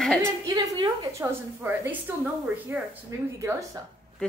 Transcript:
Even if we don't get chosen for it, they still know we're here, so maybe we could get other stuff.